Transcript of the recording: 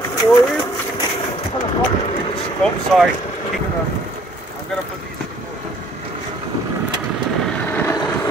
Oh, sorry. I'm gonna put these in the.